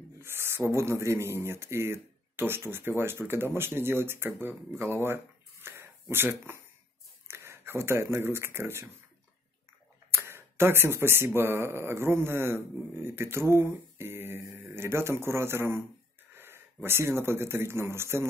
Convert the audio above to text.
Свободного времени нет. И то, что успеваешь только домашнее делать, как бы голова уже хватает нагрузки, короче. Так, всем спасибо огромное и Петру, и ребятам-кураторам, Василию на подготовительном, Рустем.